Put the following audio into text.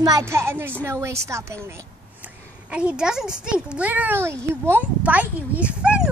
My pet, and there's no way stopping me. And he doesn't stink, literally. He won't bite you. He's friendly.